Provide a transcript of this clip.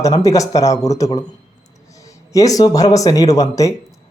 ನಂಬಿಗಸ್ತರ ಗುರುತುಗಳು. ಯೇಸು ಭರವಸೆ ನೀಡುವಂತೆ.